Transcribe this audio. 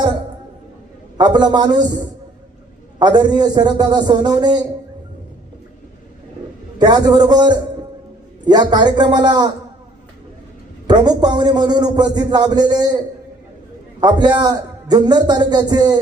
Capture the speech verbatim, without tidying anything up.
आपला माणूस आदरणीय शरददादा सोनवणे, त्याचबरोबर या कार्यक्रमाला प्रमुख पाहुणे म्हणून उपस्थित लाभलेले आपल्या जुन्नर तालुक्याचे.